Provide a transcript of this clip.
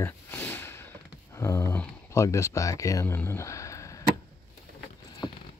Plug this back in and then.